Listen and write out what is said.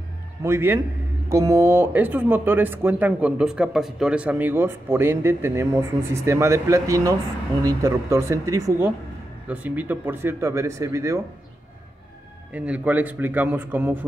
Muy bien, como estos motores cuentan con dos capacitores, amigos, por ende tenemos un sistema de platinos, un interruptor centrífugo. Los invito, por cierto, a ver ese video en el cual explicamos cómo